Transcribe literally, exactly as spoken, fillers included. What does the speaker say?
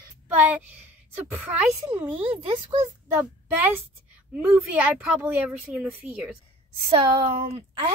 But surprisingly, this was the best movie I probably ever seen in the theaters. So I.